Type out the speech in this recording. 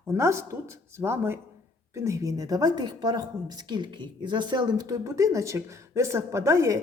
У нас тут з вами пінгвіни. Давайте їх порахуємо, скільки їх. І заселимо в той будиночок, де совпадає.